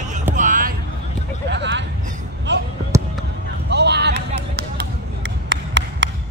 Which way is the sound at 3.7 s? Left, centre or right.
Right.